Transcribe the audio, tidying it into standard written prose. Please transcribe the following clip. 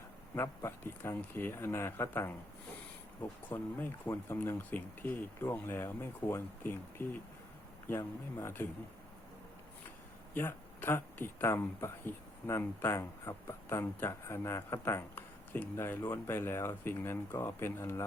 Nappaṭikaṅkhe anāgataṃ. บุคคลไม่ควรคำนึงสิ่งที่ล่วงแล้ว ไม่ควรสิ่งที่ยังไม่มาถึง Yadatītampahīnantaṃ appattañca anāgataṃ. สิ่งใดล่วงไปแล้ว สิ่งนั้นก็เป็นอันละ